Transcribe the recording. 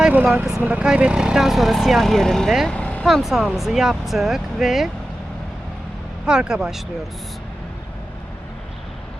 Kaybolan kısmında kaybettikten sonra siyah yerinde tam sağımızı yaptık ve parka başlıyoruz.